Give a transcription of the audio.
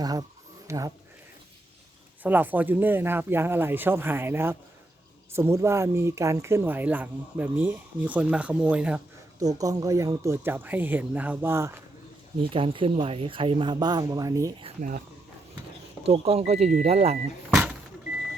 นะครับ สำหรับ Fortuner นะครับยางอะไหล่ชอบหายนะครับ สมมุติว่ามีการเคลื่อนไหวหลังแบบนี้มีคนมาขโมยนะครับ ตัวกล้องก็ยังตรวจจับให้เห็นนะครับว่า มีการเคลื่อนไหวใครมาบ้างประมาณนี้นะครับ ตัวกล้องก็จะอยู่ด้านหลัง